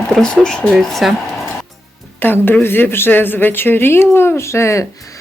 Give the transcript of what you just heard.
Просушуються. Так, друзі, вже звечоріло, вже.